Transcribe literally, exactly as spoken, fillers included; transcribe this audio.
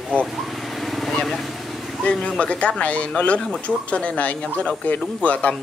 Hồi anh em nhé. Thế nhưng mà cái cáp này nó lớn hơn một chút cho nên là anh em rất là ok, đúng vừa tầm.